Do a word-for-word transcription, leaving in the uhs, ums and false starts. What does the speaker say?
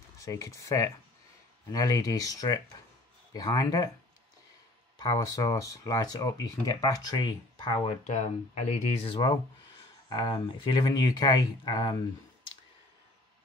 So you could fit an L E D strip behind it, power source, light it up. You can get battery powered um, L E Ds as well. Um, if you live in the U K, um,